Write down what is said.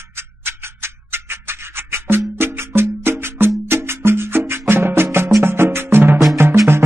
(no speech)